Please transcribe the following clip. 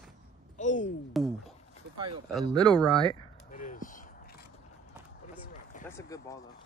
Oh, a little right. It is. That's a good ball though.